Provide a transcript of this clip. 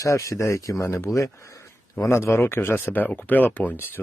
Дешевші, деякі в мене були. Вона 2 роки вже себе окупила повністю.